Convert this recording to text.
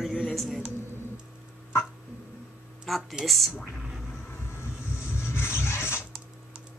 Good, isn't it? Not this.